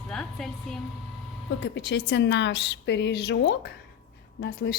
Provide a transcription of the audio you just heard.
За Цельсієм. Поки печеться наш пиріжок, у нас лише.